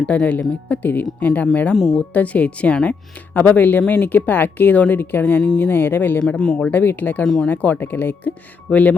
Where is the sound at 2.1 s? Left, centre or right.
Left.